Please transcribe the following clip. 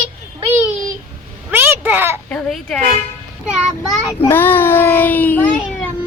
B. Waiter. Bye.